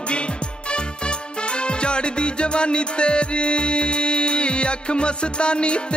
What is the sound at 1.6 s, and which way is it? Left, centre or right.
Music, left.